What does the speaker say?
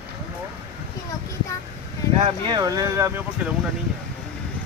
Si no quita. Le da miedo, le da miedo porque le da una niña.